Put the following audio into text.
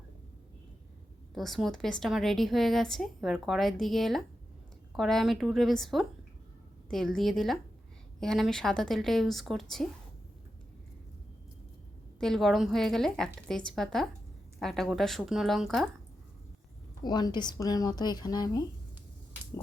তো smooth paste আমার ready হয়ে গেছে। এবার কড়াইয়ের দিকে এলাম। কড়াই আমি 2 টেবিল স্পুন তেল দিয়ে দিলাম। এখানে আমি সাদা তেলটা ইউজ করছি। তেল গরম হয়ে গেলে একটা তেজপাতা, একটা গোটা শুকনো লঙ্কা, 1 স্পুনের মতো এখানে আমি।